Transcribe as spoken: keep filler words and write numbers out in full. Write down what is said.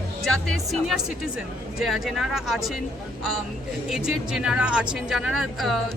যাতে senior citizen যেনারা আছেন, এজেড যেনারা আছেন, যারা।